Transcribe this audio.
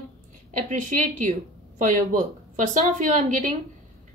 Appreciate you for your work. For some of you, I'm getting